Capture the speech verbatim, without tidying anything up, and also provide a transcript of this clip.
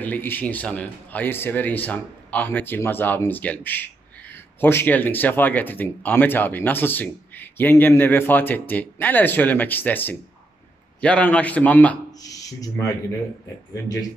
İş insanı, hayırsever insan Ahmet Yılmaz abimiz gelmiş. Hoş geldin, sefa getirdin. Ahmet abi nasılsın? Yengem de vefat etti. Neler söylemek istersin? Yaran açtım ama. Şu cuma günü öncelikle.